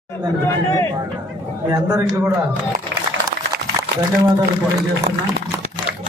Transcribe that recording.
అనిపించింది. మీ అందరికీ కూడా ధన్యవాదాలు తెలియజేస్తున్నా.